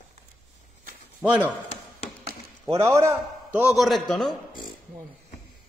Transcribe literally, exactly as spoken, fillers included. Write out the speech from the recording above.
Bueno, por ahora todo correcto, ¿no? Bueno.